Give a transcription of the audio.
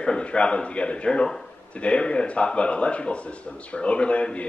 From the Traveling Together Journal. Today we're going to talk about electrical systems for overland.